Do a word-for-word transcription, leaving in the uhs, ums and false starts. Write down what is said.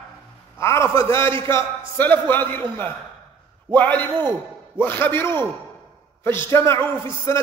عرف ذلك سلف هذه الأمة وعلموه وخبروه، فاجتمعوا في السنة.